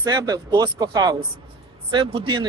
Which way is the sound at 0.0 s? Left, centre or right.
Centre.